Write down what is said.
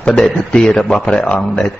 បដិបទារបស់ព្រះអង្គដែល